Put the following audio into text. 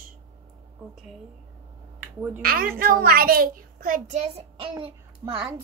Okay. What do you I don't know why they put this in mom's.